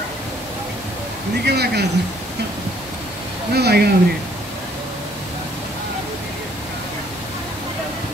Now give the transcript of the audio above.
Vedi che va a casa. Dove vai, Gabri?